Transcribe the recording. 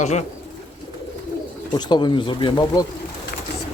Pocztowym już zrobiłem oblot.